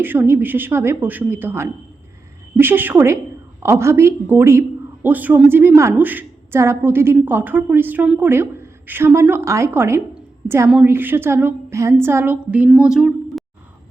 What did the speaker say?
শনি বিশেষভাবে প্রশমিত হন। বিশেষ করে অভাবী, গরিব ও শ্রমজীবী মানুষ যারা প্রতিদিন কঠোর পরিশ্রম করেও সামান্য আয় করেন, যেমন রিক্সা চালক, ভ্যান চালক, দিনমজুর।